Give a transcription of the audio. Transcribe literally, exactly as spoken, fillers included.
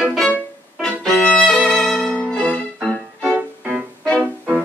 (no speech)